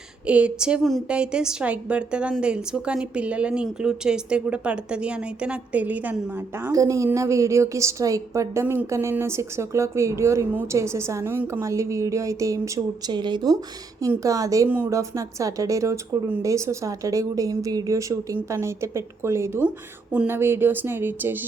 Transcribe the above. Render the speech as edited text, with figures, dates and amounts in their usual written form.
ఏడ్చే ఉంటే అయితే స్ట్రైక్ పడుతుంది అని తెలుసు, కానీ పిల్లలని ఇంక్లూడ్ చేస్తే కూడా పడుతుంది అని అయితే నాకు తెలియదు అనమాట. కానీ నిన్న వీడియోకి స్ట్రైక్ పడ్డం, ఇంకా నేను 6 o'clock video remove చేసేసాను. ఇంకా మళ్ళీ వీడియో అయితే ఏం షూట్ చేయలేదు. ఇంకా అదే మూడ్ ఆఫ్ నాకు సాటర్డే రోజు కూడా ఉండే. సో సాటర్డే కూడా ఏం వీడియో షూటింగ్ పని అయితే పెట్టుకోలేదు. ఉన్న వీడియోస్ని ఎడిట్ చేసి.